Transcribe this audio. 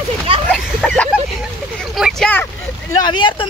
Mucha, lo abierto.